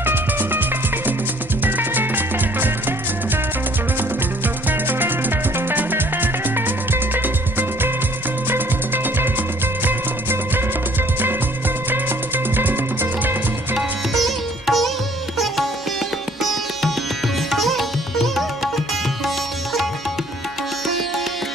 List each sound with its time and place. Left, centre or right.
0.0 s music: right
4.6 s music: right
12.5 s music: right
13.7 s sitar: centre
17.5 s sitar: centre
19.2 s music: centre